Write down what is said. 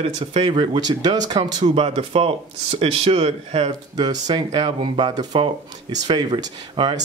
It to favorite, which it does come to by default. It should have the sync album by default is favorites. All right.